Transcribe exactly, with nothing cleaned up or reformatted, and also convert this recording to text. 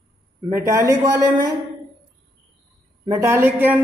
Metallic वाले में, metallic के अंदर।